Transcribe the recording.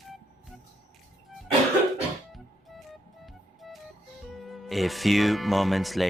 A few moments later.